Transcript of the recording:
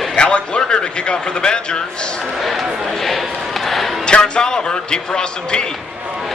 Alec Lerner to kick off for the Badgers. Terrence Oliver deep for Austin Peay.